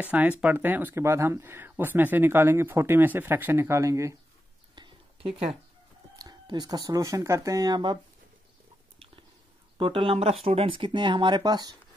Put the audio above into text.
Science पढ़ते हैं, उसके बाद हम उसमें से निकालेंगे, 40 में से फ्रैक्शन निकालेंगे। ठीक है, तो इसका सोल्यूशन करते हैं। अब total number of students कितने हैं हमारे पास?